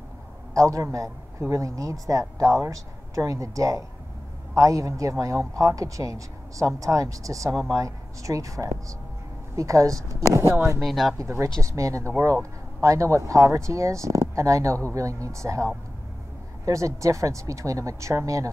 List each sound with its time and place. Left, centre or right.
0.6 s speech: right
10.8 s speech: centre
11.1 s speech: right